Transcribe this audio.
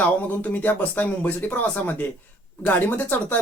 गावामधून तुम्ही त्या बसताय मुंबईसाठी प्रवासामध्ये, गाडीमध्ये चढताय.